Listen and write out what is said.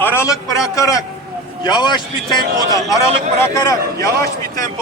Aralık bırakarak yavaş bir tempoda, aralık bırakarak yavaş bir tempoda.